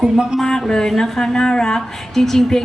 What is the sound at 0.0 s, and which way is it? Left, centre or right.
Speech, centre.